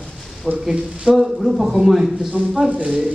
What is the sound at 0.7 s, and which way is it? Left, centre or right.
Speech, centre.